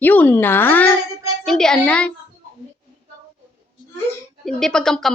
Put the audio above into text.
Yun na. Hindi, anay. Hindi pagkamkam.